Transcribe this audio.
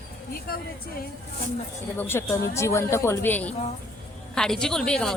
ही कवऱ्याची आहे. इथे बघू शकतो मी, जिवंत कोलबी आहे. खाडीची कोलबी आहे का?